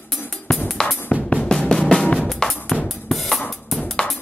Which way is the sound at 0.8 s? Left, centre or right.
Left.